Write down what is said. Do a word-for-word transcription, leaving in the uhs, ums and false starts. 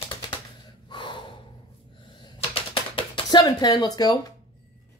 Seven pin, let's go.